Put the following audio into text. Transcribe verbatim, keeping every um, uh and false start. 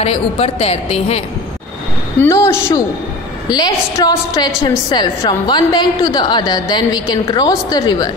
ऊपर तैरते हैं। No, Shoo. Let Straw stretch himself from one bank to the other, then we can cross the river.